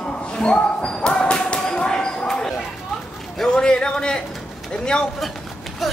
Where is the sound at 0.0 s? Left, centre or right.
Left.